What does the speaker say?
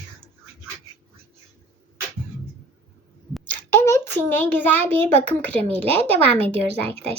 Evet, yine güzel bir bakım kremiyle devam ediyoruz arkadaşlar.